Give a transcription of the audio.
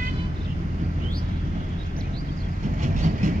(no speech)